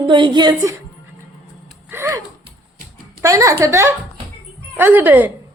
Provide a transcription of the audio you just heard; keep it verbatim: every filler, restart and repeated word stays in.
দই খেয়েছে, তাই না? সেটা সেটা।